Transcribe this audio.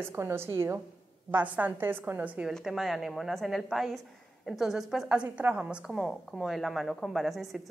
Desconocido, bastante desconocido el tema de anémonas en el país. Entonces, pues así trabajamos como de la mano con varias instituciones.